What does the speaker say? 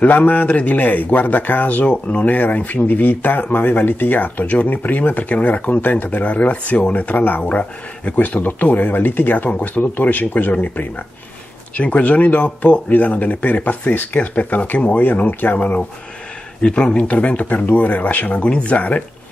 La madre di lei, guarda caso, non era in fin di vita, ma aveva litigato giorni prima perché non era contenta della relazione tra Laura e questo dottore. Aveva litigato con questo dottore 5 giorni prima. 5 giorni dopo gli danno delle pere pazzesche, aspettano che muoia, non chiamano il pronto intervento per 2 ore, la lasciano agonizzare.